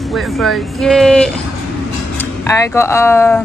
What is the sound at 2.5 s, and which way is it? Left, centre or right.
Speech, centre.